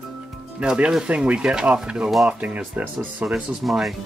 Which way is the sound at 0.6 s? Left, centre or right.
Right.